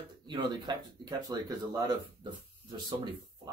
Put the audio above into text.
You know, they encapsulate because a lot of there's so many.